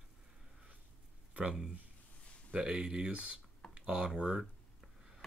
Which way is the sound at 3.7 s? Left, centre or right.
Right.